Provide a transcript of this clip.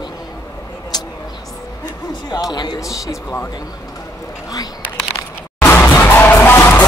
Candace, she's vlogging. All right.